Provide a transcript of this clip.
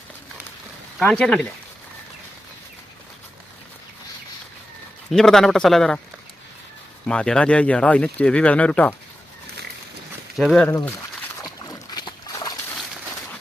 കാണിച്ചു കണ്ടില്ലേ? ഇനി പ്രധാനപ്പെട്ട സ്ഥലം ഏതാടാ? മതിയടാ അലിയാ, എടാ അതിന് ചെവി വേദന വരുട്ടാ. ചെവി വേദനൊന്നുമില്ല.